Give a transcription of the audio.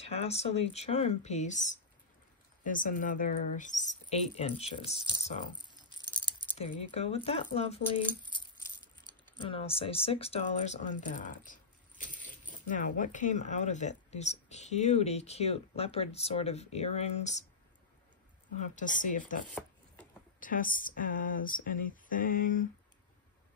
Tassely charm piece is another 8 inches. So there you go with that, lovely. And I'll say $6 on that. Now, what came out of it? These cutie cute leopard sort of earrings. We'll have to see if that tests as anything.